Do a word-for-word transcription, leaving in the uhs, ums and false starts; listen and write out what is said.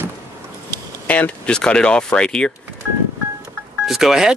And just cut it off right here. Just go ahead.